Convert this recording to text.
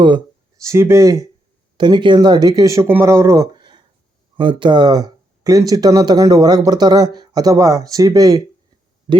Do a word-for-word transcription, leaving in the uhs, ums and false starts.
C B I ತನಿಖೆಯಿಂದ D K Shivakumar ಅವರು ತ ಕ್ಲೀನ್ ಚಿಟ್ಟನ್ನು ತಗೊಂಡು ಹೊರಗೆ ಬರ್ತಾರಾ ಅಥವಾ C B I D.